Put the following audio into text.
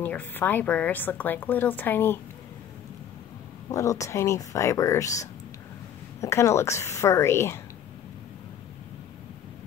Your fibers look like little tiny fibers. It kind of looks furry.